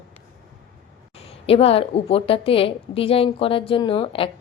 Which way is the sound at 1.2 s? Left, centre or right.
Left.